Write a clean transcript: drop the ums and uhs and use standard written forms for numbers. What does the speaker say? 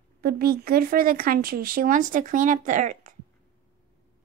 Would be good for the country. She wants to clean up the earth.